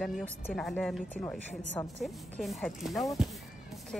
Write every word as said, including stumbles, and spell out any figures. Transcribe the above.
مية وستين على مئتين وعشرين سنتيم. كاين هاد اللون.